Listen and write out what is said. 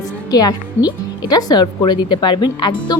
কে আপনি এটা সার্ভ করে দিতে পারবেন একদম।